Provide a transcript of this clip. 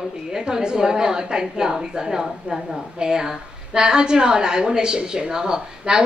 伫咧团主会讲的单调，你知无？嘿啊，来啊，这马来阮的璇璇哦吼，来。